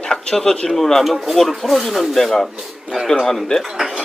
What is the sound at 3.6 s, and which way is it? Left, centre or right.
Speech, centre.